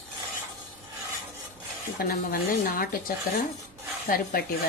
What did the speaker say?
இப்போ நம்ம வந்து நாட்டு சக்கரை கருப்பட்டி.